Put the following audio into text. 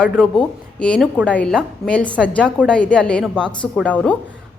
Wardrobe ಏನೂ ಕೂಡ ಇಲ್ಲ. ಮೇಲ್ ಸಜ್ಜಾ ಕೂಡ ಇದೆ, ಅಲ್ಲೇನು ಬಾಕ್ಸು ಕೂಡ ಅವರು.